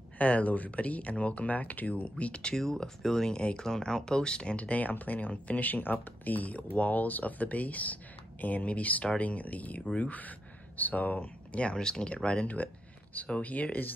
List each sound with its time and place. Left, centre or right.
0.2 s speech: left
2.5 s speech: centre
13.1 s speech: left